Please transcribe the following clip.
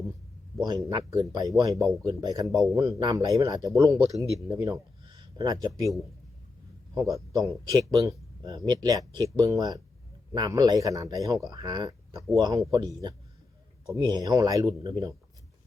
บ่ให้หนักเกินไปบ่ให้เบาเกินไปคันเบามันน้ำไหลมันอาจจะบ่ลงบ่ถึงดินนะพี่น้อง มันอาจจะปลิว เฮาก็ต้องเช็คเบิ่งเม็ดแรกเช็คเบิ่งว่า น้ำมันไหลขนาดใดเฮาก็หาตะกั่วเฮาพอดีนะ ก็มีให้เฮาหลายรุ่นนะพี่น้อง